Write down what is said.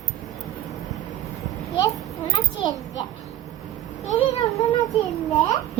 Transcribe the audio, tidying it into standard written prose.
Yes, నా చెల్లె. ఇది రెండు నా చెల్లె.